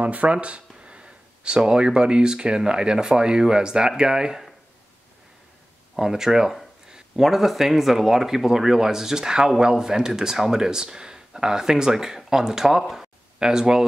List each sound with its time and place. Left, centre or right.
0.0 s speech: right
5.9 s speech: centre